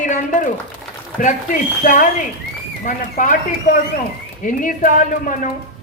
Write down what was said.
మీరందరూ ప్రతిసారి మన పార్టీ కోసం ఎన్నిసార్లు మనం